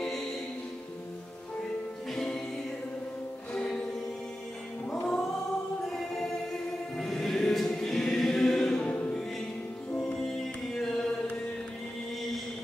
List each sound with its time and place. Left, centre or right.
2.1 s music: centre
3.5 s music: centre
4.8 s music: centre
7.0 s choir: centre
10.2 s music: centre